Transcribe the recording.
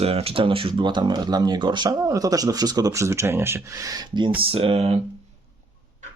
czytelność już była tam dla mnie gorsza, no, ale to też wszystko do przyzwyczajenia się. Więc.